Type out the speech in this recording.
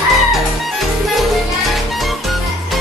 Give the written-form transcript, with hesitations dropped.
(no speech)